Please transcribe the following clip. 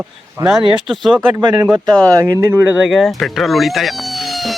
ನಾನು ಎಷ್ಟು so cut ಮಾಡೀನಿ ಗೊತ್ತಾ ಹಿಂದಿನ ವಿಡಿಯೋದಾಗ? ಪೆಟ್ರೋಲ್ ಉಳಿತಾಯ.